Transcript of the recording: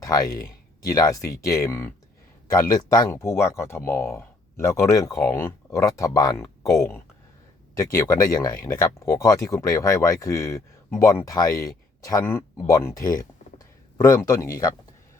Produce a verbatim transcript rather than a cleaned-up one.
ไทย กีฬาซีเกม การเลือกตั้งผู้ว่ากทม แล้วก็เรื่องของรัฐบาลโกง จะเกี่ยวกันได้ยังไงนะครับ หัวข้อที่คุณเปลวให้ไว้คือบอลไทยชั้นบอลเทพ เริ่มต้นอย่างนี้ครับ